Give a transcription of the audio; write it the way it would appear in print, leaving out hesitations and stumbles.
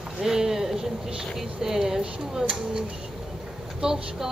A gente diz que isso é a chuva dos tolos.